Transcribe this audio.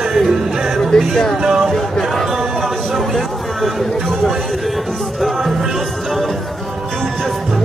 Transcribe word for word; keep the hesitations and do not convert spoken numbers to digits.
Let me know. Girl, I'm gonna show you how to do it. And start real slow. You just.